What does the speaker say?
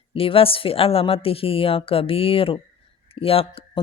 ലിവസ്ഫി അലമത്തിഹി യാ കബീറു യാ.